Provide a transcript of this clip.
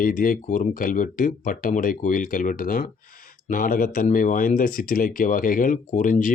செய்தியை கூறும் கல்வெட்டு பட்டமடை கோயில் கல்வெட்டு தான். நாடகத்தன்மை வாய்ந்த சிற்றிலக்கிய வகைகள் குறிஞ்சி,